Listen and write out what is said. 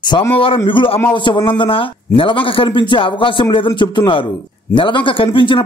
సోమవారం మిగులు అమావాస్య ఉన్నందున నెలవంక కనిపించే అవకాశం లేదని చెబుతున్నారు. నెలవంక కనిపించిన